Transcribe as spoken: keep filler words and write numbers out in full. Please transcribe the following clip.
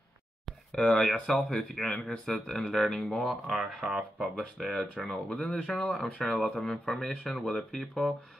Uh, yourself, if you're interested in learning more, I have published a journal within the journal. I'm sharing a lot of information with the people.